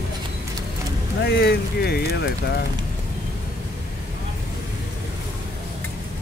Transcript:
नहीं, ये इनके ये रहता है।